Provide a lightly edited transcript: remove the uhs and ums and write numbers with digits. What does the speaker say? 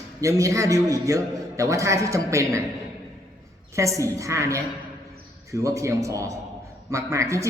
ยังมีท่า drill อีกเยอะ แต่ว่าท่าที่จำเป็นน่ะ แค่4ท่านี้ ถือว่าเพียงพอ มากๆจริงๆ